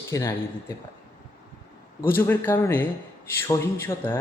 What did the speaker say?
নাড়িয়ে দিতে পারে। গুজবের কারণে সহিংসতা।